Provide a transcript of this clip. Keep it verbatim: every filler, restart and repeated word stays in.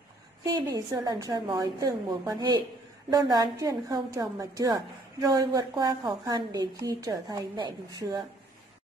Khi bị dư luận soi mói từng mối quan hệ, đồn đoán chuyện không chồng mà chửa, rồi vượt qua khó khăn đến khi trở thành mẹ bỉm sữa.